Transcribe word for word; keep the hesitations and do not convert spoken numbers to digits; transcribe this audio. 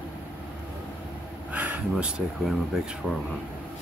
I must take away my biggest problem.